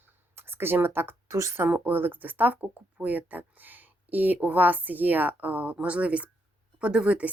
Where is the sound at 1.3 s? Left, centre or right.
Right.